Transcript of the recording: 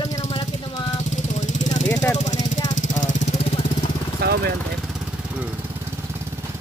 Alam niya ng malaki na mga putol. Sige, sir. Baba na yan siya. Sama mo yan, te.